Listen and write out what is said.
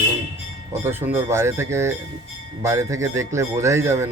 কত সুন্দর, বাইরে থেকে দেখলে বোঝাই যাবে না।